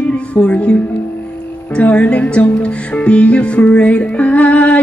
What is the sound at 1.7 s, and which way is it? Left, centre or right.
Music, left.